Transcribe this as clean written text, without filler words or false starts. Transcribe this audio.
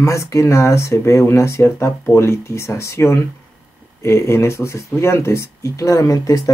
Más que nada se ve una cierta politización en esos estudiantes y claramente está.